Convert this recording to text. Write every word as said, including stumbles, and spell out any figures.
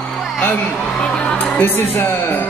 Um, this is uh.